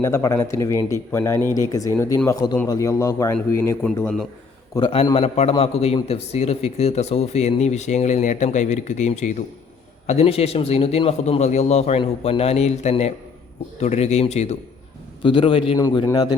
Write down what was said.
ഉന്നത പഠനത്തിനു വേണ്ടി പൊന്നാനിയിലേക്ക് സൈനുദ്ദീൻ മഖ്ദൂം റളിയല്ലാഹു അൻഹുവിനെ കൊണ്ടുവന്നു. ഖുർആൻ മനഃപ്പാഠമാക്കുകയും തഫ്സീർ, ഫിഖ്ഹ്, തസവ്വുഫ് എന്നീ വിഷയങ്ങളിൽ നേട്ടം കൈവരിക്കുകയും ചെയ്തു. അതിനുശേഷം സൈനുദ്ദീൻ മഖ്ദൂം റളിയല്ലാഹു അൻഹു പൊന്നാനിയിൽ തന്നെ തുടരുകയും ചെയ്തു. പിതൃവര്യനും ഗുരുനാഥനും.